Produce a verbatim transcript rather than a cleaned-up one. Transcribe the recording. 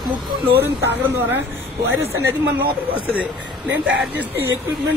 ముక్కు నోరుని తాకడం ద్వారా వైరస్ అనేది మన లోపలికి వస్తుంది. నేను తయారు చేసిన ఎక్విప్మెంట్.